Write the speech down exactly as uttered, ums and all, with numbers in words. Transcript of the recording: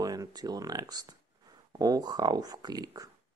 Till next, or half click.